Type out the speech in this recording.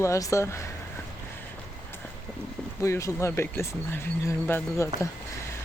Buyursunlar, beklesinler, bilmiyorum. Ben de zaten.